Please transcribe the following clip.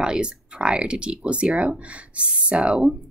Values prior to t equals 0. So